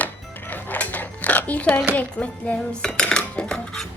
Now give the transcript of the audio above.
İlk önce ekmeklerimizi pişirelim.